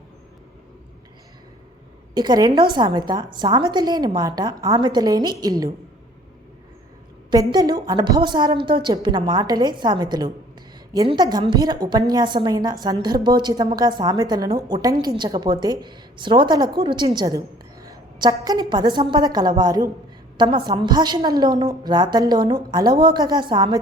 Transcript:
ఇక రెండో సామెత, సామెత లేని మాట ఆమెత లేని ఇల్లు. పెద్దలు అనుభవసారంతో చెప్పిన మాటలే సామెతలు. ఎంత గంభీర ఉపన్యాసమైన సందర్భోచితముగా సామెతలను ఉటంకించకపోతే శ్రోతలకు రుచించదు. చక్కని పదసంపద కలవారు తమ సంభాషణల్లోనూ రాతల్లోనూ అలవోకగా సామెత.